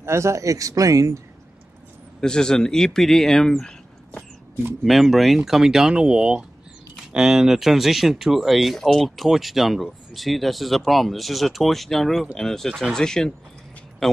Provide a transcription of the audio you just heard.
As I explained, this is an EPDM membrane coming down the wall and a transition to a old torch down roof. You see, this is a problem. This is a torch down roof and it's a transition. And